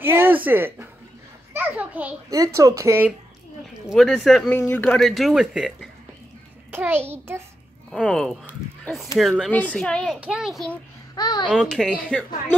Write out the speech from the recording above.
Is it? That's okay. It's okay. What does that mean you got to do with it? Can I eat this? Oh, here, let me see. Giant candy cane. Okay, here.